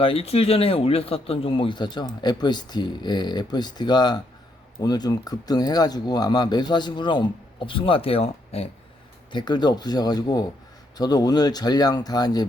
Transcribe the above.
일주일 전에 올렸었던 종목 있었죠. FST. 예, FST가 오늘 좀 급등해가지고 아마 매수하신 분은 없은 것 같아요. 예, 댓글도 없으셔가지고 저도 오늘 전량 다 이제.